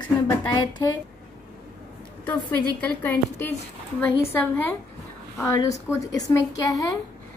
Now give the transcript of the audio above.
में बताए थे। तो फिजिकल क्वांटिटीज वही सब है और उसको इसमें क्या है?